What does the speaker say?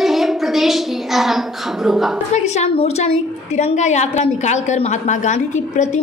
हैं प्रदेश की अहम खबरों का। भाजपा किसान मोर्चा ने तिरंगा यात्रा निकालकर महात्मा गांधी की प्रतिमा।